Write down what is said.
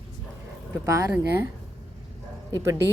இப்போ பாருங்கள், இப்போ டி.